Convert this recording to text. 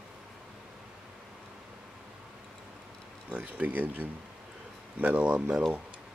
Nice big engine. Metal on metal.